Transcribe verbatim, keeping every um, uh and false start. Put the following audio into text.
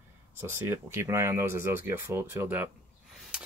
So see it, we'll keep an eye on those as those get full, filled up.